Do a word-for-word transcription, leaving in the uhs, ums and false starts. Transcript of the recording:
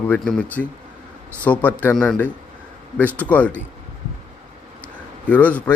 పెట్టిన మిర్చి super ten అండి, బెస్ట్ క్వాలిటీ. ఈరోజు.